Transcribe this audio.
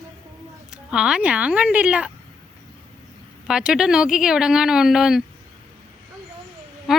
ആ, ഞാൻ കണ്ടില്ല. പാച്ചൂട്ടൻ നോക്കിക്കേ, എവിടെങ്ങാനും ഉണ്ടോന്ന്.